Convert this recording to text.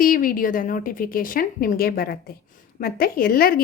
ಈ ವಿಡಿಯೋದ ನೋಟಿಫಿಕೇಷನ್ ನಿಮಗೆ ಬರುತ್ತೆ. ಮತ್ತು ಎಲ್ಲರಿಗೂ.